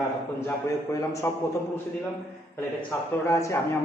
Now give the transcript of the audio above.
তখন যা প্রয়োগ করলাম সব প্রথম পুরুষে দিলাম। তাহলে এটা ছাত্ররা আছে, আমি।